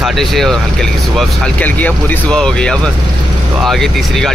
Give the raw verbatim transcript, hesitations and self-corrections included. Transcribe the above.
साढ़े छः और हल्की हल्की सुबह, हल्की हल्की है, पूरी सुबह हो गई अब। तो आगे तीसरी गाड़ी।